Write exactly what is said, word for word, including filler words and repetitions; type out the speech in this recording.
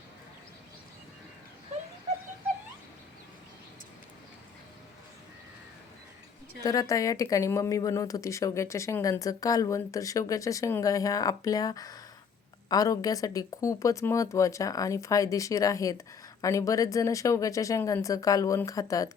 तर आता या ठिकाणी मम्मी बनवत होती शेवग्याच्या शेंगांचं कालवण. तर शेवग्याच्या शेंगा ह्या आपल्या आरोग्यासाठी खूपच महत्त्वाच्या आणि फायदेशीर आहेत आणि बरेच जण शेवग्याच्या शेंगांचं कालवण खातात.